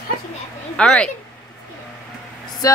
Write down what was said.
All right.